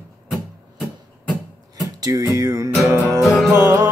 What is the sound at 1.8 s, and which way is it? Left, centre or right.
Speech, right.